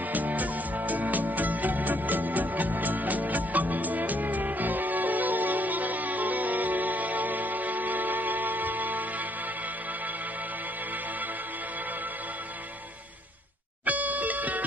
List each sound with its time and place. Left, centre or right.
0.1 s music: right
13.8 s music: right